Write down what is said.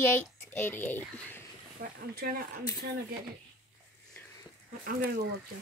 88. Right, I'm trying to get it. I'm gonna go up there.